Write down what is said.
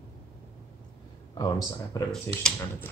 Oh, I'm sorry, I put a rotation there. I meant to